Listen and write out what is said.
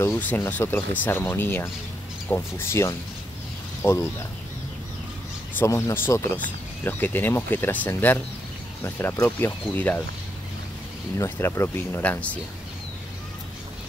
Produce en nosotros desarmonía, confusión o duda. Somos nosotros los que tenemos que trascender nuestra propia oscuridad y nuestra propia ignorancia.